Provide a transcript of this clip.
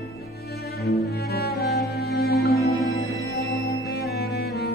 (no speech)